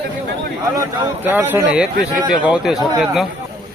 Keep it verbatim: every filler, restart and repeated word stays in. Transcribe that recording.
ચારસો ને એકવીસ રૂપિયા ભાવ થયો સફેદનો.